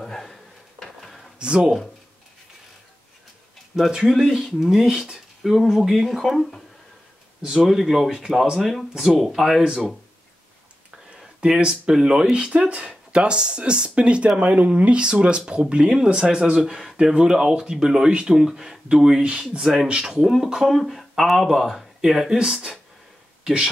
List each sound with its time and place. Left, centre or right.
0.0 s a sound: centre
1.4 s speech: right
3.7 s speech: centre
5.7 s speech: centre
7.4 s speech: centre
11.4 s speech: right
20.6 s speech: centre; by 22.8 s right